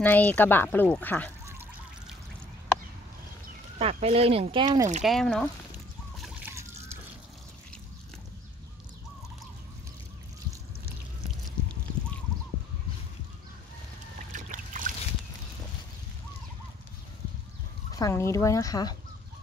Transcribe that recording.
ในกระบะปลูกค่ะ ตักไปเลย1แก้ว1แก้วเนาะ ฝั่งนี้ด้วยนะคะ